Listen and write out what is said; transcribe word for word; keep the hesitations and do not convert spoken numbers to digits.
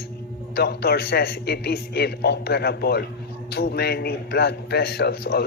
Doctor says it is inoperable. Too many blood vessels.